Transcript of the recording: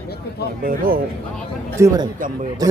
เบอร์โทร ชื่อบ่ได้ จำเบอร์